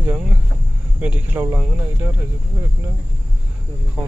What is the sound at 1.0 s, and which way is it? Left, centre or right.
Speech, right.